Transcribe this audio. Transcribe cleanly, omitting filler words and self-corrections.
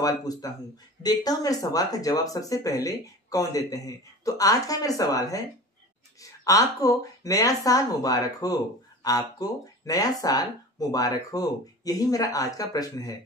सवाल पूछता हूँ, देखता हूँ मेरे सवाल का जवाब सबसे पहले कौन देते हैं। तो आज का मेरा सवाल है, आपको नया साल मुबारक हो, आपको नया साल मुबारक हो। यही मेरा आज का प्रश्न है।